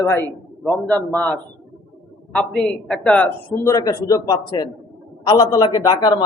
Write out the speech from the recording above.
ভাই, রমজান মাস আপনি একটা সুন্দর একটা সুযোগ পাচ্ছেন আল্লাহ তাআলাকে ডাকার।